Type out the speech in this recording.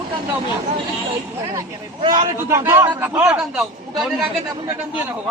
টান দাও মিয়া। আরে একটু ধর, ধর, টান দাও। উঠানের আগে টান দিয়ে রাখো।